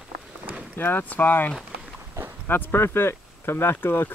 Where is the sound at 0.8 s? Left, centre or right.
Left.